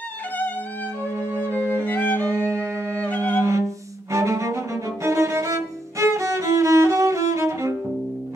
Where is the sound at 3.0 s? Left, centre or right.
Centre.